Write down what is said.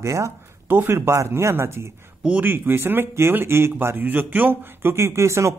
गया तो फिर बाहर नहीं आना चाहिए। पूरी इक्वेशन में केवल एक बार यूज हो। क्यों? क्योंकि इक्वेशन ऑफ